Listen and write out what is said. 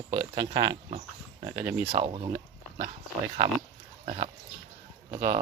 เปิดข้างๆเนาะนะก็จะมีเสาตรงนี้นะไว้ค้ำนะครับ แล้วก็